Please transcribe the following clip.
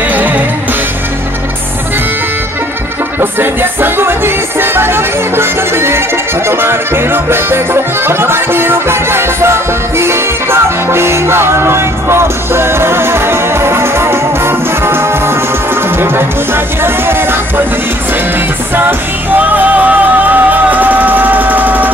Los días anduve triste, para mí terminé, para tomar quiero un pretexto, para tomar quiero un pretexto, y contigo lo encontré. Yo tengo una llenadera, pues dicen mis amigos.